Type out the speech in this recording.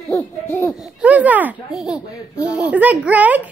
Who's that? Is that Greg?